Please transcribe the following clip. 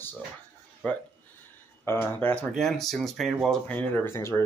So, but bathroom again, ceiling's painted, walls are painted, everything's ready.